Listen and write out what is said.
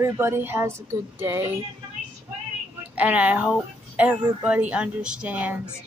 Everybody has a good day, and I hope everybody understands.